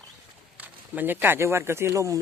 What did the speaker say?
บรรยากาศอยู่วัดก็สิร่ม